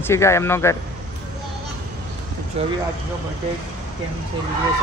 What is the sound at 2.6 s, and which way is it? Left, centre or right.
Speech, centre.